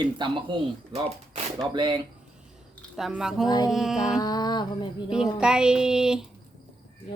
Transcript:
กินตำมะฮุ่งรอบแรง ตำมัก สบายดีจ้าพ่อแม่พี่น้อง ปิ้งไก่